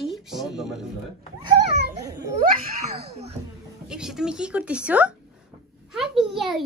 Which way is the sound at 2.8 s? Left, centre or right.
Right.